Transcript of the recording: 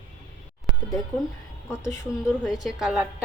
দেখুন কত সুন্দর হয়েছে কালারটা।